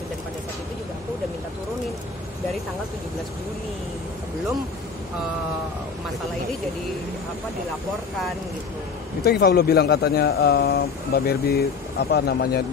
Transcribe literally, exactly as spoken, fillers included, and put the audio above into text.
Dan pada saat itu juga aku udah minta turunin dari tanggal tujuh belas Juni sebelum uh, masalah ini jadi apa dilaporkan gitu. Itu yang Pablo bilang katanya uh, Mbak Barbie apa namanya.